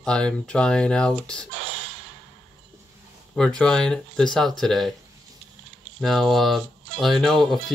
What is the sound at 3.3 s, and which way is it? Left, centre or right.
Speech, centre.